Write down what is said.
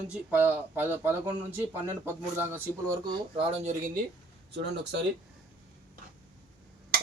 నుంచి 11 నుంచి 12, 13 దాకా సీపుల వరకు రావడం జరిగింది. చూడండి ఒకసారి.